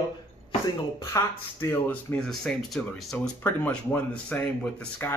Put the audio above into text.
Single pot still means the same distillery. So it's pretty much one and the same with the Scotch.